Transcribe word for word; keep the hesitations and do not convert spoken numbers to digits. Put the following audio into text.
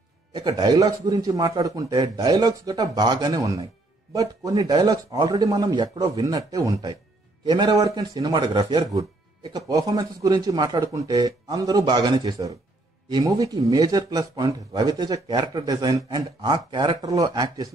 ఇక డైలాగ్స్ గురించి మాట్లాడుకుంటే డైలాగ్స్ గటా బాగానే ఉన్నాయి. బట్ కొన్ని డైలాగ్స్ ఆల్రెడీ మనం ఎక్కడో విన్నట్టే ఉంటాయి. Camera work and cinematography are good. ఇక పర్ఫార్మెన్సెస్ గురించి మాట్లాడుకుంటే అందరూ బాగానే చేశారు. ఈ మూవీకి major plus point Ravi Teja character design and ఆ క్యారెక్టర్లో యాక్ట్ చేసిన.